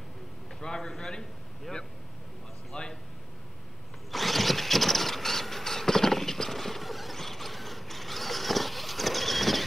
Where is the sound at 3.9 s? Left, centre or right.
Centre.